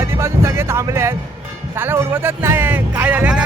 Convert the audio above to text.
कधीपासून सगळे थांबले आहेत, साला उडवतच नाही. काय झालं?